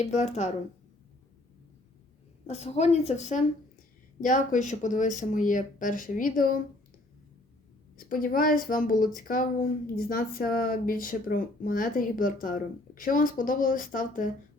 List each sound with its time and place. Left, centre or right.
0.0 s a woman's voice: left
2.5 s a woman's voice: left
7.9 s a woman's voice: left